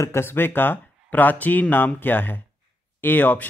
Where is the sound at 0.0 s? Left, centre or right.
Left.